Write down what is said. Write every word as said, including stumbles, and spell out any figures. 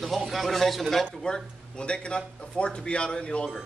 The whole conversation back to work when they cannot afford to be out any longer.